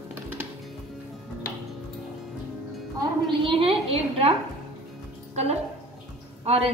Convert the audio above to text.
और हम लिए हैं एक drop colour orange.